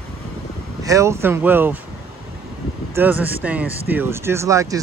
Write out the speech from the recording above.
Health and wealth doesn't stand still. It's just like this.